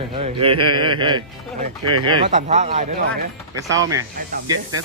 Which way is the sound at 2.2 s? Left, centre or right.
Centre.